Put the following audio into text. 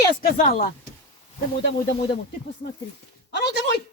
Я сказала. Домой, домой, домой, домой. Ты посмотри. А ну домой!